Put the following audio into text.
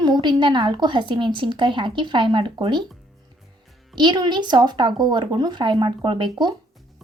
3ರಿಂದ 4 ಹಸಿಮೆಣಸಿನ್ಕಾಯಿ ಹಾಕಿ ಫ್ರೈ ಮಾಡ್ಕೊಳ್ಳಿ. ಈರುಳ್ಳಿ ಸಾಫ್ಟ್ ಆಗೋವರೆಗೂ ಫ್ರೈ ಮಾಡ್ಕೊಳ್ಬೇಕು.